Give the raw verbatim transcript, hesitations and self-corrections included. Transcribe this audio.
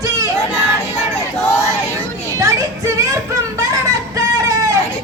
തടിച്ചു വീർക്കും ഭരണക്കാരെ.